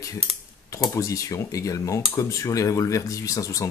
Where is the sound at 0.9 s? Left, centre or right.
Left.